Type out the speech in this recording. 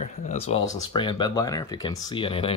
As well as the spray and bed liner, if you can see anything.